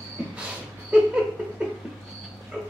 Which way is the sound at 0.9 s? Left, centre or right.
Centre.